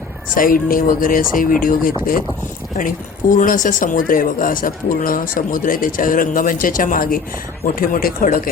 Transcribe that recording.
साईडने वगैरे असे व्हिडिओ घेतलेत. आणि पूर्ण असं समुद्र आहे बघा, असा पूर्ण समुद्र आहे. त्याच्या रंगमंचाच्या मागे मोठे मोठे खडक आहेत.